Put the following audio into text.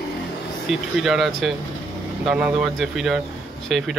Seat feeder আছে, দানা দেওয়ার যে ফিডার, সেই ফিডার।